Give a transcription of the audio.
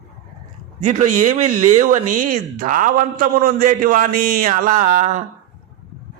దీంట్లో ఏమీ లేవని ధావంతమునుందేటి వాని అలా.